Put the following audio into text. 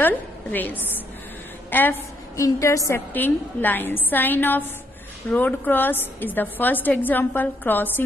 Rays. F. Intersecting lines. Sign of road cross is the first example. Crossing.